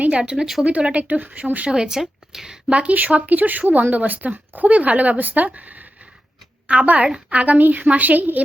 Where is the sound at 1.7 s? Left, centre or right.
Centre.